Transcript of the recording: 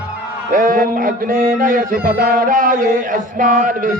ఓం అగ్నేనయ సుపదారాయే అస్మాన్.